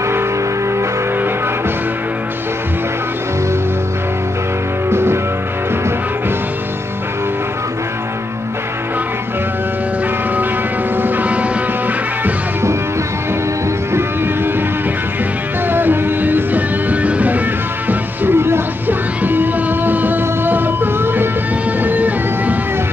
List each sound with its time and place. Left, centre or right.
4.8 s music: right
11.0 s vehicle: right
15.7 s music: right
17.8 s music: right